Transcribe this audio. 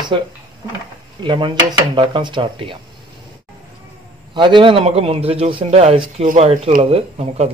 Lemon juice ഉണ്ടാക്കാൻ start ചെയ്യാം. ആദ്യമേ നമുക്ക് മുന്തിരി ജ്യൂസിന്റെ ഐസ് ക്യൂബായിട്ടുള്ളത് നമുക്ക്.